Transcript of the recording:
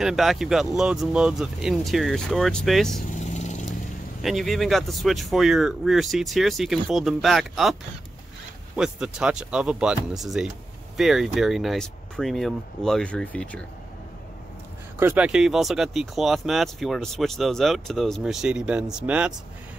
And in back, you've got loads and loads of interior storage space. And you've even got the switch for your rear seats here, so you can fold them back up with the touch of a button. This is a very, very nice premium luxury feature. Of course, back here, you've also got the cloth mats if you wanted to switch those out to those Mercedes-Benz mats.